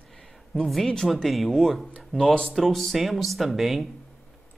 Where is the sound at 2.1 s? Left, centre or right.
Centre.